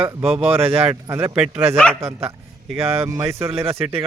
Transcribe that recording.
ಬೌಬೌ resort ಅಂದರೆ pet resort ಅಂತ. ಈಗ ಮೈಸೂರಲ್ಲಿರೋ ಸಿಟಿ.